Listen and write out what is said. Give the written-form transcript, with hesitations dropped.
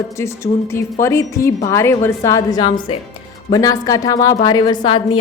25 જૂનથી ફરીથી ભારે વરસાદ જામશે. બનાસકાંઠામાં ભારે વરસાદની.